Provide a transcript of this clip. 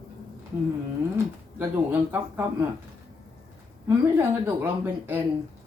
กระดูกยังก๊อบก๊อบอ่ะ มันไม่ใช่กระดูกเราเป็นเอ็น